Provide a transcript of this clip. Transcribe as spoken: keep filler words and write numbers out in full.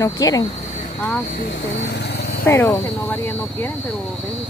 No quieren. Ah, sí, sí. Pero que no varían, no quieren, pero veces.